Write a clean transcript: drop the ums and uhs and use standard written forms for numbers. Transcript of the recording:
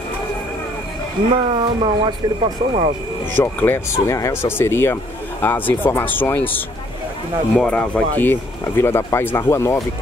Não, acho que ele passou mal. Joclécio, né? Essa seria as informações. Morava aqui na Vila da Paz, na Rua 9.